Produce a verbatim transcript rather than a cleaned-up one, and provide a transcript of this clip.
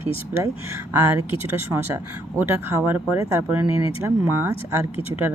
Fish fry আর কিছুটা শসা। ওটা খাওয়ার পরে তারপরে নিয়ে নিয়েছিলাম মাছ আর কিছুটা।